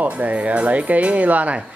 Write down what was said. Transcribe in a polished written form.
Để lấy cái loa này.